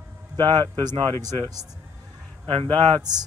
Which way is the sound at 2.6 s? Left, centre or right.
Right.